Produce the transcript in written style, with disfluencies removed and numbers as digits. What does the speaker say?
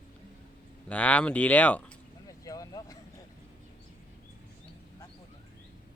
นะมันดีแล้ว มันไม่เกี่ยวกันเนาะ